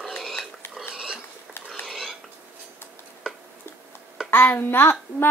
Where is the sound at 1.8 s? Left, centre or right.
Centre.